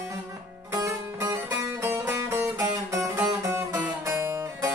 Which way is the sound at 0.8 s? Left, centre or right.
Right.